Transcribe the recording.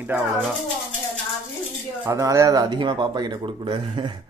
அவ்வளோதான். அதனாலே அதை அதிகமாக பாப்பா கிட்ட கொடுக்கக்கூடாது.